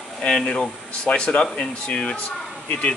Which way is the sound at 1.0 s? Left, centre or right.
Left.